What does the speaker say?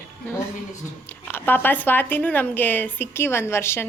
ಪಾಪ ಸ್ವಾತಿನೂ ನಮಗೆ ಸಿಕ್ಕಿ ಒಂದು ವರ್ಷ.